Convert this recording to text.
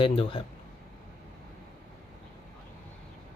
ล่นดูครับ